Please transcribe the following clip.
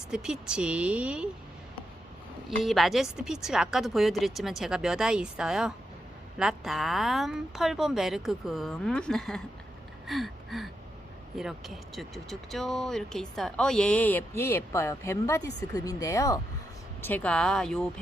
피치. 이 마제스트 피치가 아까도 보여드렸지만 제가 몇 아이 있어요. 라탐, 펄본 베르크 금. 이렇게 쭉쭉쭉쭉 이렇게 있어요. 얘 예뻐요. 벤바디스 금인데요. 제가 요